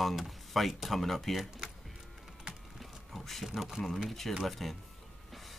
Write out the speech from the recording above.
Fight coming up here. Oh shit, no, come on, let me get your left hand.